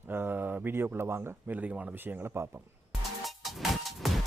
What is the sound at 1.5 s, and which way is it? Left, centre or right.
Speech, right.